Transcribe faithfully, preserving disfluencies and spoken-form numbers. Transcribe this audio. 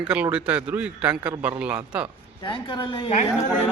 Tanker ಹೊಡಿತಾ ಇದ್ರು, ಈಗ ಟ್ಯಾಂಕರ್ ಬರಲ್ಲ ಅಂತ. ಟ್ಯಾಂಕರಲ್ಲಿ.